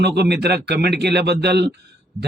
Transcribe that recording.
नको मित्रा कमेंट केल्याबद्दल.